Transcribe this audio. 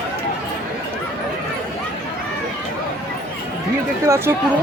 ভিড় দেখতে পাচ্ছ পুরো।